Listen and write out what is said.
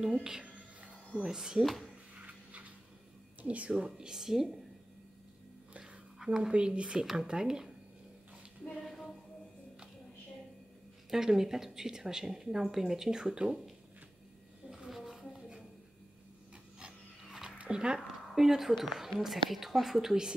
Donc, voici. Il s'ouvre ici. Là, on peut y glisser un tag. Là, je ne le mets pas tout de suite sur la chaîne. Là, on peut y mettre une photo. Et là, une autre photo. Donc, ça fait trois photos ici.